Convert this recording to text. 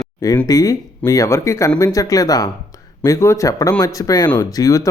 ఏంటి, మీ ఎవరికీ కనిపించట్లేదా? మీకు చెప్పడం మర్చిపోయాను. జీవితం.